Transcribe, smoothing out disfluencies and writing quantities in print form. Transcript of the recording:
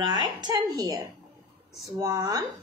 Write 10 here. It's 1,